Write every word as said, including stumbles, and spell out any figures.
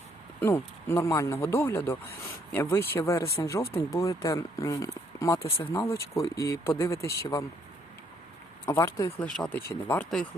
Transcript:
Ну, нормального догляду, ви ще вересень-жовтень будете мати сигналочку і подивитись, чи вам варто їх лишати, чи не варто їх.